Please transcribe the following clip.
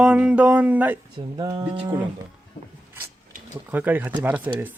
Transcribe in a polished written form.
런던 나이트. 죄송합니다. 리치콜 런던. 거기까지 가지 말았어야 됐어.